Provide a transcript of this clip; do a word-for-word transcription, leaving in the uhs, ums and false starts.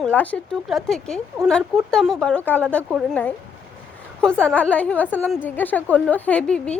লাশের টুকরা থেকে ওনার কুর্তা মোবারক আলাদা করে নেয়। হোসেন আলাইহি ওয়াসাল্লাম জিজ্ঞাসা করলো, হে বিবি।